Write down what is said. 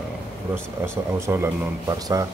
Aw soxla noon par ça.